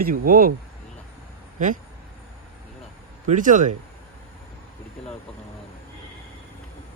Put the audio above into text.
ഓ, ഏ, പിടിച്ചതേ. പിടിക്കല.